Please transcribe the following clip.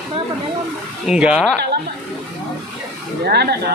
Enggak. Ya, ada.